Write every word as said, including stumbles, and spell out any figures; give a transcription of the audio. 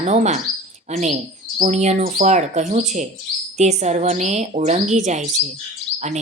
અને પુણ્યનું ફળ કહ્યું છે તે સર્વને ઓળંગી જાય છે અને.